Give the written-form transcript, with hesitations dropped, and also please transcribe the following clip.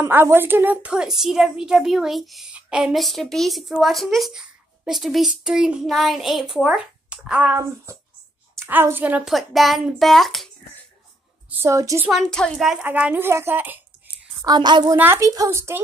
I was gonna put CWWE and Mr. Beast, if you're watching this, Mr. Beast 3984. I was gonna put that in the back. So just want to tell you guys, I got a new haircut. I will not be posting.